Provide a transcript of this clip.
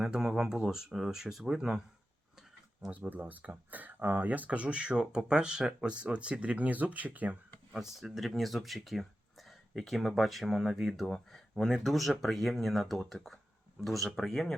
Я думаю, вам було щось видно. Ось, будь ласка. Я скажу, що, по-перше, ось оці дрібні зубчики, які ми бачимо на відео, вони дуже приємні на дотик. Дуже приємні.